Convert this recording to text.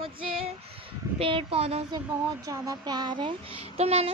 मुझे पेड़ पौधों से बहुत ज़्यादा प्यार है, तो मैंने।